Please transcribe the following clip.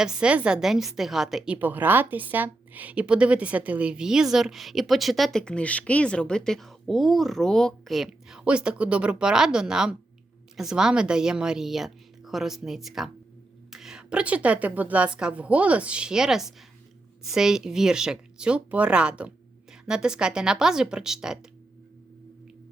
Все за день встигати і погратися, і подивитися телевізор, і почитати книжки, і зробити уроки. Ось таку добру пораду нам з вами дає Марія Хоросницька. Прочитайте, будь ласка, вголос ще раз цей віршик, цю пораду. Натискайте на паузу і прочитайте.